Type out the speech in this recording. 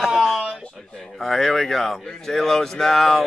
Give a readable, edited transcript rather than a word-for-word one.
All right, here we go. J-Lo's now.